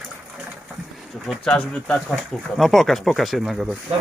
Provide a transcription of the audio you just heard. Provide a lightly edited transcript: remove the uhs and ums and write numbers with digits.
Czy chociażby taka sztuka. No pokaż, pokaż jednego.